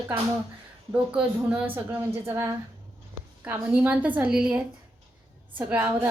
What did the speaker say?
कामं, डोकं धुणं सगळं, म्हणजे जरा कामं निवांत चाललेली आहेत. सगळं आवरा.